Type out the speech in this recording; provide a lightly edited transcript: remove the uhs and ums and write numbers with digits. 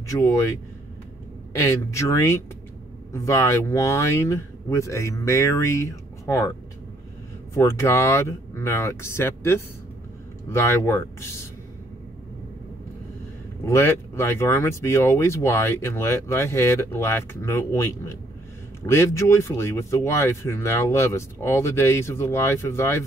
Joy, and drink thy wine with a merry heart, for God now accepteth thy works. Let thy garments be always white, and let thy head lack no ointment. Live joyfully with the wife whom thou lovest all the days of the life of thy